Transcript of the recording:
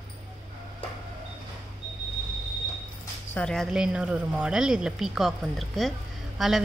Sorry, அதில் இன்னொரு ஒரு மாடல். இதில் பீகாக் வந்திருக்கு. அதில்.